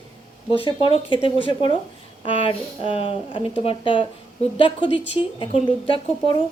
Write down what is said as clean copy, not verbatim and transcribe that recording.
বসে পড়ো, খেতে বসে পড়ো। আর আমি তোমারটা রুদ্রাক্ষ দিচ্ছি, এখন রুদ্রাক্ষ পড়ো।